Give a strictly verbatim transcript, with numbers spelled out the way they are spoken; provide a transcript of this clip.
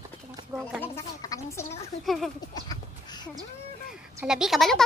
Let's go, guys. Kapaningsing na ko. Halabi, kabalo pa.